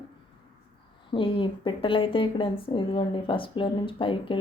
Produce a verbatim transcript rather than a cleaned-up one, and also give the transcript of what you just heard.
ఈ పిట్టలు అయితే ఇక్కడ ఇదిగోండి, ఫస్ట్ ఫ్లోర్ నుంచి పైకి.